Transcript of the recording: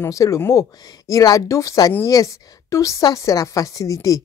Le mot. Il adoube sa nièce. Tout ça, c'est la facilité.